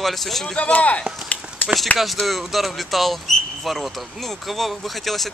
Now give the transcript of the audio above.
Очень легко. Почти каждый удар влетал в ворота. Ну, кого бы хотелось.